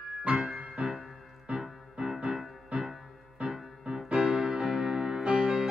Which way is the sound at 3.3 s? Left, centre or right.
Centre.